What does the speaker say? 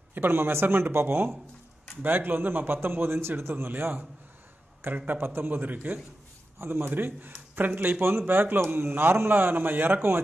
இப்போ நம்ம மெஷர்மெண்ட் பார்ப்போம். பேக்கில் வந்து நம்ம 19 இன்ச் எடுத்திருந்தோம் இல்லையா, கரெக்டாக 19 இருக்குது. அது மாதிரி ஃப்ரண்ட்டில் இப்போ வந்து பேக்கில் நார்மலாக நம்ம இறக்கம்.